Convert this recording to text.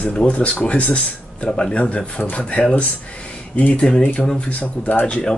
Fazendo outras coisas, trabalhando foi uma delas, e terminei que eu não fiz faculdade. É